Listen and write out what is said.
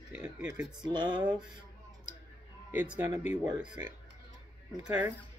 If it's love, it's going to be worth it. Okay?